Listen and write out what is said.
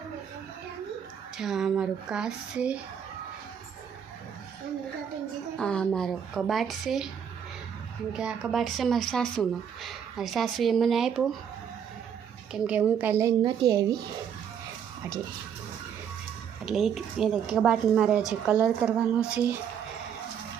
જ્યાં અમારું કાચ છે, આ અમારો કબાટ છે. કેમ કે આ કબાટ છે મારા સાસુનો. મારા સાસુએ મને આપ્યો, કેમ કે હું કાંઈ લઈને નહોતી આવી. એટલે એને કબાટને મારે આજે કલર કરવાનો છે.